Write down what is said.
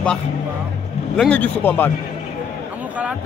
Baax lan nga gis ci combat bi? Amul xalaat.